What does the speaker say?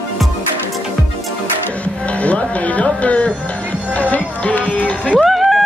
Lucky number 60.